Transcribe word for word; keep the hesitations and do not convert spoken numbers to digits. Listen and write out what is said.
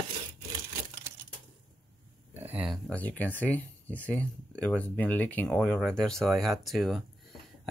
And as you can see, you see it was been leaking oil right there, so I had to.